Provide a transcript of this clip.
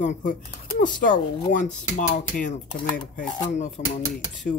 I'm gonna start with one small can of tomato paste. I don't know if I'm gonna need two.